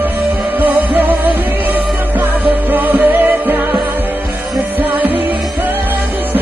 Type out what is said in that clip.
Мога искам да пролетя, не.